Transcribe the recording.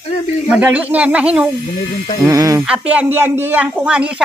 Madali niyan mahinog. Api andiyan-diyan ko nga ni sa.